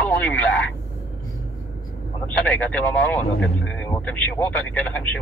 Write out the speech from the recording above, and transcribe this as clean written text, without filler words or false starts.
קוראים לה. לא משנה, הגעתם למעון, אתם רוצים שירות, אני אתן לכם שירות.